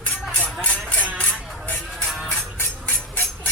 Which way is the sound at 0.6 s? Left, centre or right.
Left.